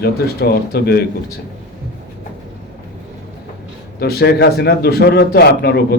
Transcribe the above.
যথেষ্ট অর্থ ব্যয় করছে। তো শেখ হাসিনা দোসররা তো আপনার উপর।